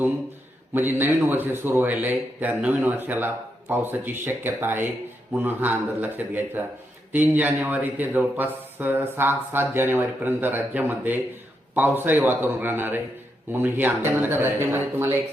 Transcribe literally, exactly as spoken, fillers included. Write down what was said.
म्हणजे नवीन वर्ष सुरू व्हायलंय, त्या नवीन वर्षाला पावसाची शक्यता आहे, म्हणून हा अंदाज लक्षात घ्यायचा. तीन जानेवारी ते जवळपास सहा सात जानेवारीपर्यंत राज्यामध्ये पावसाळी वातावरण राहणार आहे, म्हणून ही अंदाज त्यानंतर लक्षात घ्यायचा. राज्यामध्ये तुम्हाला एक.